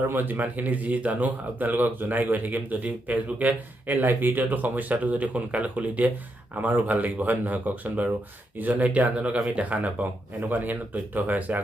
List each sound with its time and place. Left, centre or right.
0.1 s speech: right